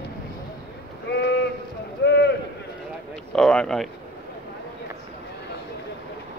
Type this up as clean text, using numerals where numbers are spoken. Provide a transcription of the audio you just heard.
All right, mate.